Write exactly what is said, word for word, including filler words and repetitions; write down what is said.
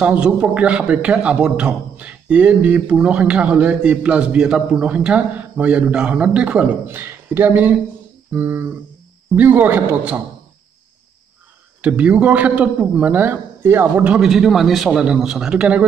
চাওঁ যোগ প্ৰক্ৰিয়া সাপেক্ষে আবদ্ধ। এ বি পূৰ্ণ সংখ্যা হ'লে A plus B এটা পূৰ্ণ সংখ্যা, মই ইয়াত উদাহৰণত দেখুৱালোঁ। এতিয়া আমি বিয়োগৰ ক্ষেত্ৰত চাওঁ। এতিয়া বিয়োগৰ ক্ষেত্ৰত মানে এই আবদ্ধ বিধিটো মানি চলে নে নচলে, সেইটো কেনেকৈ?